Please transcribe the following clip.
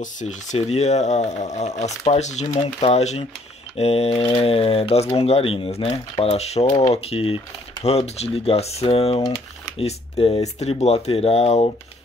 Ou seja, seria as partes de montagem das longarinas, né? Para-choque, hubs de ligação, estribo lateral.